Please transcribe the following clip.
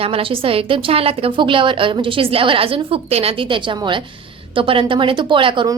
आम्हाला अशी एकदम छान लागते, कारण फुगल्यावर म्हणजे शिजल्यावर अजून फुगते ना ती, त्याच्यामुळे. तोपर्यंत म्हणे तू पोळ्या करून.